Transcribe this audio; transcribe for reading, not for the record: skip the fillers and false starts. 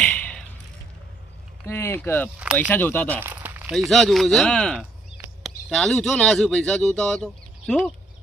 કંઈક પૈસા જોતા હતા. પૈસા જોવો છે? હા. ચાલુ છો ના શું પૈસા જોતા હોય તો? શું?